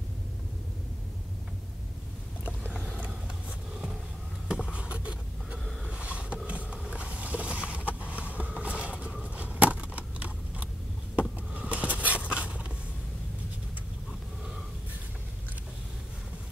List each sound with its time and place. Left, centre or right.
4.7 s vehicle: right
5.9 s roaring cats: right
8.1 s vehicle: right
9.2 s a sound: right